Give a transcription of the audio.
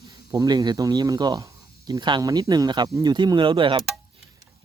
ผมเล็งใส่ตรงนี้มันก็กินข้างมานิดนึงนะครับมันอยู่ที่มือเราด้วยครับ